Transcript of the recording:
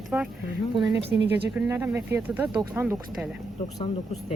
Var. Bunların hepsi yeni gelecek ürünlerden ve fiyatı da 99 TL. 99 TL.